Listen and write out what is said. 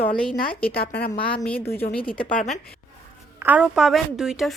চলেই না, এটা আপনারা মা মেয়ে দুইজনেই দিতে পারবেন। আরও পাবেন দুইটা।